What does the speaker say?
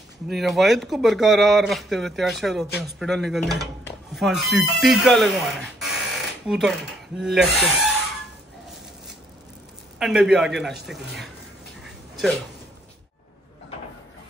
अपनी रवायत को बरकरार रखते हुए तैयार शायर होते हैं, हॉस्पिटल निकलने, हिफाजती टीका लगवाना है पुत्र को। Let's go. अंडे भी आगे नाश्ते के लिए। चलो।